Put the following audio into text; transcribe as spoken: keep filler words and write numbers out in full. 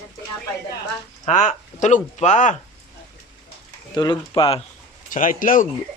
Tinapay ba? Ha? Tulog pa. Tulog pa. Tsaka itlog.